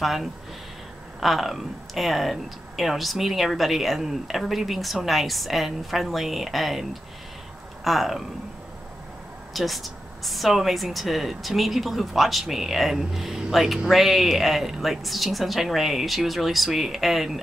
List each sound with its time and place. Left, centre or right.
0.0 s speech: centre
9.5 s speech: centre